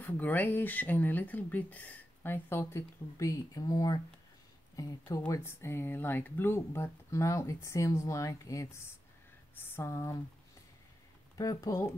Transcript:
Grayish and a little bit, I thought it would be more towards light blue, but now it seems like it's some purple.